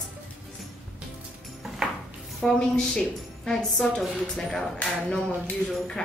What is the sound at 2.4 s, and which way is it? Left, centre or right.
A woman's voice, centre.